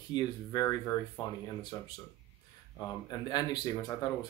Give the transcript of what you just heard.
He is very, very funny in this episode. And the ending sequence, I thought it was